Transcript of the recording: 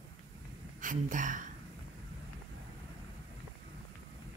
한다.